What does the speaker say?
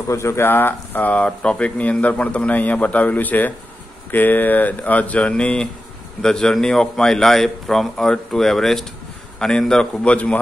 શકો છો કે આ ટોપિકની અંદર પણ તમને અહીંયા બતાવેલું છે કે The Journey of My Life from Earth to Everest. આની અંદર ખૂબ જ.